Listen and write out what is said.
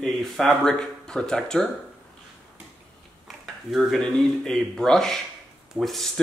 A fabric protector. You're going to need a brush with